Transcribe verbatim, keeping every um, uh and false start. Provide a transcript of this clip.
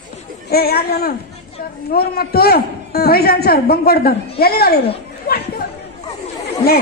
ಏ, ಯಾರು ನಾನು? ನೂರು ಮತ್ತು ಫೈಜಾನ್ ಸರ್ ಬಂಕ್ ಕೊಡ್ತಾರೆ. ಎಲ್ಲಿದ್ದಾರೆ ಇವರು? ಲೇ.